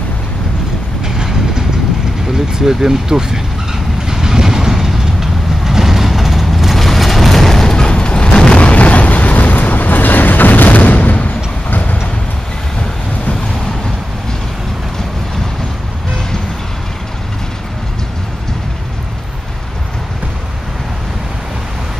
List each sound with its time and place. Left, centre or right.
1.0 s vehicle: centre
2.3 s speech: centre
4.1 s vehicle: centre
7.7 s boom: left